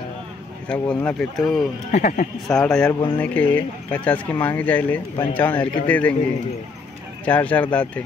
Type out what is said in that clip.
ऐसा बोलना फिर तो. 60,000 बोलने के, 50 की मांगे जाए, 55,000 की दे देंगे. चार चार दांत है.